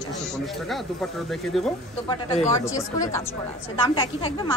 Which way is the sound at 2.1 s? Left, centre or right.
Centre.